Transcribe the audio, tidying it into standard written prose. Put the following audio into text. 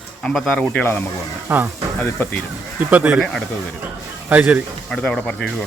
56 കുട്ടികളാണ് നമുക്ക് വന്നത്. അതിപ്പോൾ തീരും. ഇപ്പം തീരും. ഉടനെ അടുത്തത് വരും. അത് ശരി. അടുത്ത അവിടെ പർച്ചേസ്.